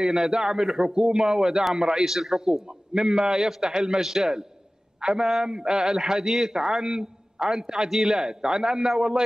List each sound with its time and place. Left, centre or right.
0.0 s a man's voice: centre
5.4 s a sound: centre
5.8 s a man's voice: centre
8.3 s a man's voice: centre